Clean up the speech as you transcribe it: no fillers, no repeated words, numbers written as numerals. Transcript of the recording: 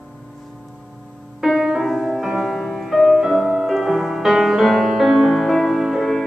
(no speech)